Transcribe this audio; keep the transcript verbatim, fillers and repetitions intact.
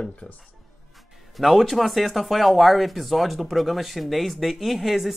Na última sexta foi ao ar o episódio do programa chinês The Irresistible.